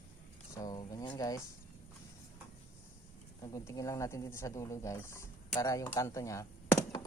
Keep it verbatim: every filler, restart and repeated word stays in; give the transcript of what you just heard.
So, ganyan guys. Guntingin lang natin dito sa dulo guys, para yung kanto niya.